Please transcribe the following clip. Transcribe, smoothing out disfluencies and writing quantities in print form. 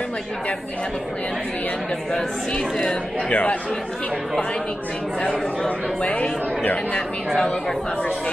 Like, we definitely have a plan for the end of the season, but we keep finding things out along the way, and that means all of our conversations.